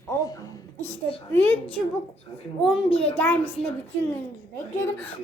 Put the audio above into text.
O işte büyük çubuk 11'e gelmesinde bütün gündüz bekledim.